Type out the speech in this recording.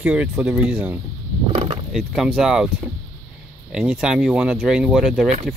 Secure it for the reason. It comes out. Anytime you want to drain water directly.